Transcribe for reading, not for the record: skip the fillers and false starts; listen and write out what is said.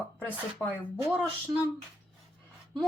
Присипаю борошном.